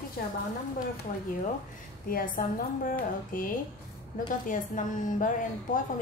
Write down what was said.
Teacher about number for you. There are some number, okay. Look at this number and point for me.